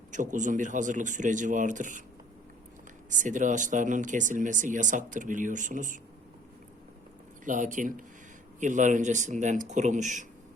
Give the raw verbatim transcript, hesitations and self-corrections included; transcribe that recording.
Çok uzun bir hazırlık süreci vardır. Sedir ağaçlarının kesilmesi yasaktır biliyorsunuz. Lakin yıllar öncesinden kurumuş.